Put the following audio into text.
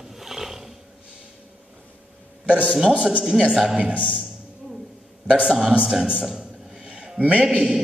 There is no such thing as happiness. That's the honest answer. Maybe.